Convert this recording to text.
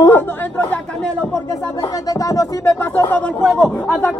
Cuando entro ya Canelo, porque sabe que te gano si me paso todo el juego. Hasta.